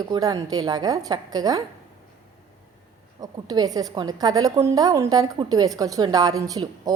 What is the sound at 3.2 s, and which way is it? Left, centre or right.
A woman's voice, centre.